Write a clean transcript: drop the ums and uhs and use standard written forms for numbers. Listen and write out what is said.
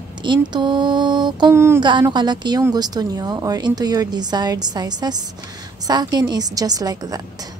Into kung gaano kalaki yung gusto nyo or into your desired sizes. Sa akin is just like that.